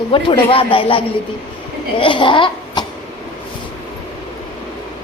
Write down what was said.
गठुड बांधायला लागली ती.